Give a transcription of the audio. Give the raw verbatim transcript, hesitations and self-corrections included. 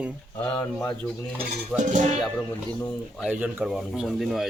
હા, મા જોગણીની કૃપાથી આજે આપણે મંદિરનું આયોજન કરવાનું છે. મંદિરનું.